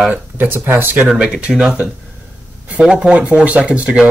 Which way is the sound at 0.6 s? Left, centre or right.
Right.